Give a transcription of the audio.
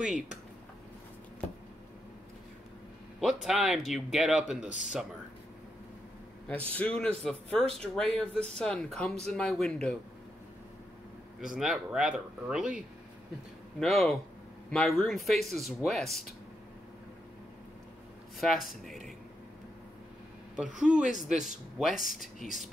Sleep. What time do you get up in the summer? As soon as the first ray of the sun comes in my window. Isn't that rather early? No, my room faces west. Fascinating. But who is this West he speaks?